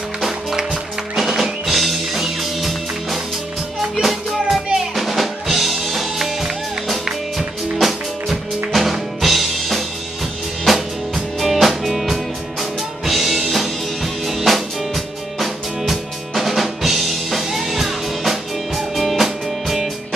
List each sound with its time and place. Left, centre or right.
0.2 s music: centre
15.3 s drum: centre